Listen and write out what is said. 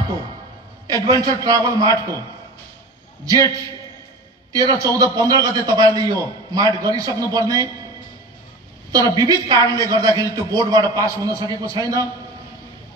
Adventure travel मार्टको जेठ 13, 14, 15 गते तपाईहरुले यो मार्ट गरिसक्नुपर्ने, तर विविध कारणले गर्दाखेरि त्यो बोर्डबाट पास हुन सकेको छैन।